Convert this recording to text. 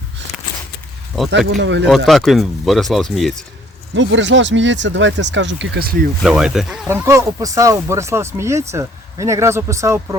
Так воно виглядає. Отак він, Борислав, сміється. Ну, Борислав сміється, давайте скажу кілька слів. Давайте. Франко описав "Борислав сміється", він якраз описав про.